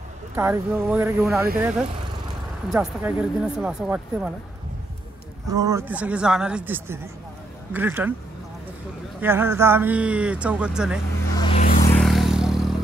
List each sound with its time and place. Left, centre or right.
0.4 s speech: centre
5.5 s speech: centre
9.2 s speech: centre
11.3 s a sound: centre
11.9 s vehicle: centre